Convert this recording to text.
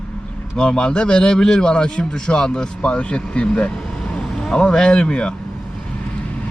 Normalde verebilir bana şimdi şu anda sipariş ettiğimde. Ama vermiyor.